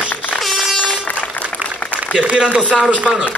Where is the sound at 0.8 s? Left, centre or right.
Left.